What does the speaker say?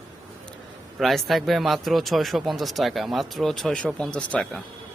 Price থাকবে মাত্র 650 টাকা, মাত্র 650 টাকা।